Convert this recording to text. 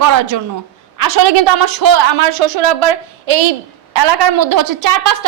করার জন্য। আসলে কিন্তু আমার শ্বশুর আব্বার এই এলাকার মধ্যে হচ্ছে 4-5টা।